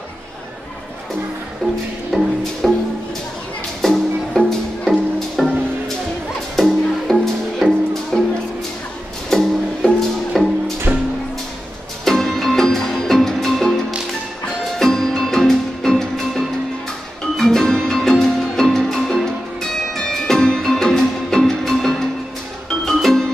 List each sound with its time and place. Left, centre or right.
2.1 s music: centre
3.8 s music: centre
6.5 s music: centre
9.3 s music: centre
10.9 s music: centre
12.0 s music: centre